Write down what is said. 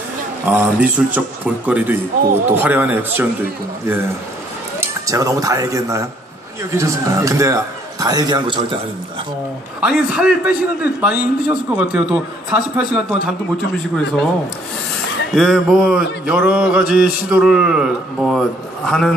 아, 미술적 볼거리도 있고 또 화려한 액션도 있고. 예. 제가 너무 다 얘기했나요? 아니요, 괜찮습니다. 아, 근데 다 얘기한 거 절대 아닙니다. 아니, 살 빼시는데 많이 힘드셨을 것 같아요. 또 48시간 동안 잠도 못 주무시고 해서. 예, 뭐 여러 가지 시도를 뭐 하는.